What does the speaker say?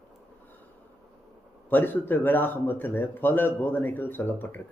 பரிசுத்த வேதாகமத்தில் பல போதனைகள் சொல்லப்பட்டிருக்கு.